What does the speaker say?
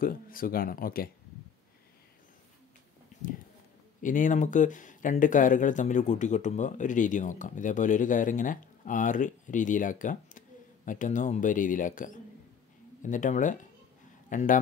സുഖമാണ്. ഓക്കെ, ഇനി നമുക്ക് രണ്ട് കയറുകൾ തമ്മിൽ കൂട്ടിക്കെട്ടുമ്പോൾ ഒരു രീതി നോക്കാം. ഇതേപോലെ ഒരു കയറിങ്ങനെ 6 രീതിയിലാക്കുക, മറ്റൊന്ന് 9 രീതിയിലാക്കുക. എന്നിട്ട് നമ്മൾ രണ്ടാമത്തെ